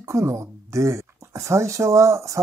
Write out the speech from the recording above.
くので、最初は